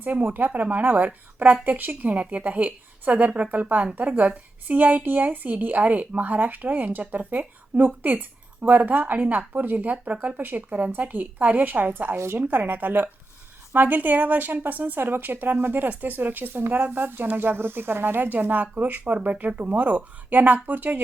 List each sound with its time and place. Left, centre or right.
0.0 s speech: right
12.1 s a woman's voice: right
12.4 s speech: right